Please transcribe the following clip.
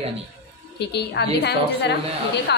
ठीक है, आप दिखाएं मुझे ज़रा।